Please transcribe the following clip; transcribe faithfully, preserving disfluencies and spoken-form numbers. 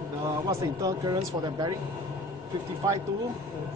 Uh, what's the internal clearance for the bearing? fifty-five to.